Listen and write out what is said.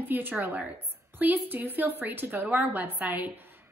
Future alerts. Please do feel free to go to our website,